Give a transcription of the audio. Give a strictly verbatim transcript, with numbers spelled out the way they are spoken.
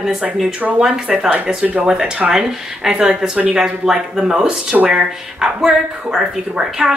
And this like neutral one, because I felt like this would go with a ton, and I feel like this one you guys would like the most to wear at work, or if you could wear it casual.